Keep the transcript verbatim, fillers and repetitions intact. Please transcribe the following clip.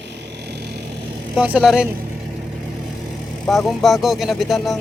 Ito ang salarin. Bagong bago, kinabitan ng